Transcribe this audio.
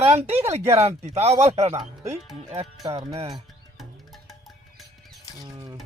Guarantee খালি guarantee, তাও বল খেলে না। এই একটার নে।